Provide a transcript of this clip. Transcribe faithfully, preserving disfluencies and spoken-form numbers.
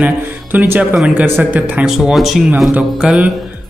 है तो नीचे आप कमेंट कर सकते हैं। Thanks for watching. मैं मिलता हूँ कल।